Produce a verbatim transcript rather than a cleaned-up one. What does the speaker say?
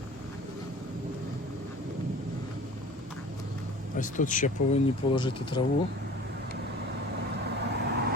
Ось тут ще повинні положити траву.